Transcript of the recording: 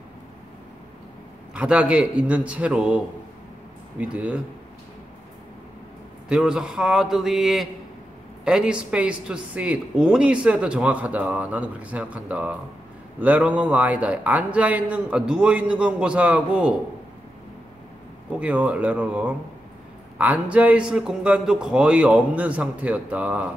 바닥에 있는 채로 with there was hardly any space to sit. on이 있어야 더 정확하다. 나는 그렇게 생각한다. Let alone lie down. 앉아있는, 아, 누워있는 건 고사하고 꼭이요. Let alone. 앉아있을 공간도 거의 없는 상태였다.